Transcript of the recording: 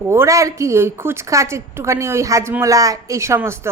ওর আর কি ওই খুচখাচ একটুখানি ওই হাজমোলা এই সমস্ত।